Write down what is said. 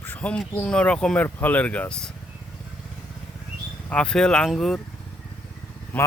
সম্পূর্ণ রকমের ফলের গাছ, আপেল, আঙ্গুর।